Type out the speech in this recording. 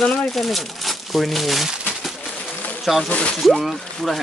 कोई नहीं, कोई नहीं। 425 में पूरा।